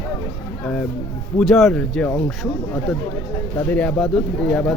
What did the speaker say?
পূজার যে অংশ, অর্থাৎ তাদের আবাদত, এই আবাদত।